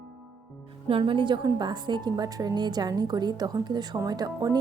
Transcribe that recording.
Normally যখন বাসে কিংবা ট্রেনে জার্নি করি তখন কিন্তু সময়টা অনেক।